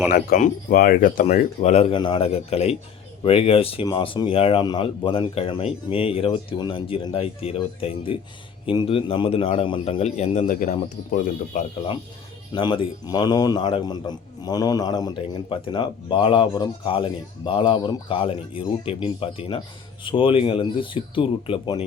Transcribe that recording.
வணக்கம். வாழ்க தமிழ், வளர்க நாடகக்கலை. வைகாசி மாதம் 7ஆம் நாள் புதன்கிழமை, மே 21/5/2025. இன்று நமது நாடக மன்றங்கள் எந்தெந்த கிராமத்துக்கு போகுது என்று பார்க்கலாம். நமது மனோ நாடக மன்றம். மனோ நாடக மன்றம் எங்கன்னு பார்த்தீங்கன்னா Balapuram colony. Balapuram colony root எப்படின்னு பார்த்தீங்கன்னா சோளிங்கர்லேருந்து சித்தூர் ரூட்டில் போனீங்க.